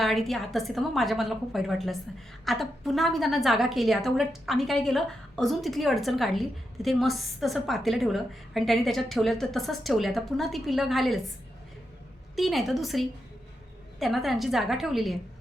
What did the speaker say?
आणि ती आत असते तर मग माझ्या मनाला खूप वाईट वाटलं असतं. आता पुन्हा आम्ही त्यांना जागा केली. आता उलट आम्ही काय केलं, अजून तिथली अडचण काढली, तिथे मस्त असं पातेलं ठेवलं आणि त्यांनी त्याच्यात ठेवलं तर तसंच ठेवलं. आता पुन्हा ती पिल्लं घालेलच, ती नाही तर दुसरी, त्यांना त्यांची जागा ठेवलेली आहे.